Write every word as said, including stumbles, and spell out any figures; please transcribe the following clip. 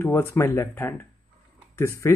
Towards my left hand. This fish.